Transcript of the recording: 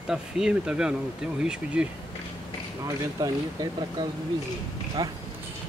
Tá firme, tá vendo? Não tem o risco de dar uma ventania e cair pra casa do vizinho, tá?